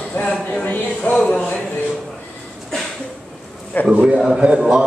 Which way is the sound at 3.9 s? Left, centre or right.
Centre.